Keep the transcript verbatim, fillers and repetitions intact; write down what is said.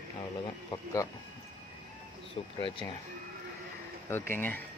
அவ்வளோதான், பக்கா சூப்பராச்சுங்க. ஓகேங்க.